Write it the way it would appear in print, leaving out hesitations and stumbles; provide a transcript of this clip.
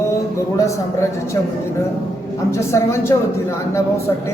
गरुडा साम्राज्याच्या वतीनं, आमच्या सर्वांच्या वतीनं अण्णाभाऊ साठे.